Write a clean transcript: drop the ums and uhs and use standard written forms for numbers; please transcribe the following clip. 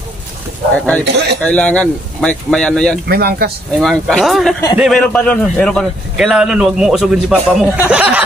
Kailangan may ano yan. May mangkas. May mangkas. Hindi, meron pa nun. Meron pa nun. Kailangan nun, huwag mo usugin si papa mo.